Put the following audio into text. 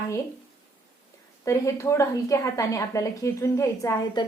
आहे. तर हे थोडं हलक्या हाताने आपल्याला खेचून घ्यायचं आहे. तर.